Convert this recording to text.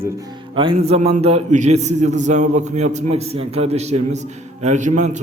Aynı zamanda ücretsiz yıldızname bakımı yaptırmak isteyen kardeşlerimiz Ercüment.